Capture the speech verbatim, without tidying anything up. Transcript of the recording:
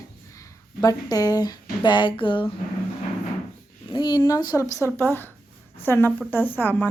ಬಟ್ಟೆ, ಬ್ಯಾಗ್, ಇನ್ನೊಂದು ಸ್ವಲ್ಪ ಸ್ವಲ್ಪ ಸಣ್ಣ ಪುಟ್ಟ ಸಾಮಾನು.